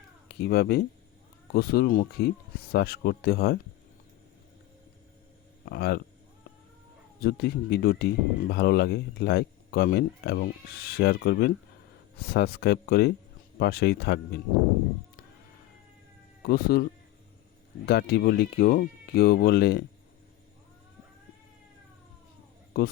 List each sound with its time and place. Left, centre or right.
0.3 s speech: left
5.6 s speech: left
7.2 s speech: left
16.5 s speech: left
17.8 s speech: left
22.8 s speech: left